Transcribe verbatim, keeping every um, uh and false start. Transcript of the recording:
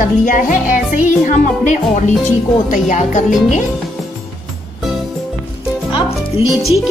कर लिया है। ऐसे ही हम अपने और लीची को तैयार कर लेंगे। अब लीची।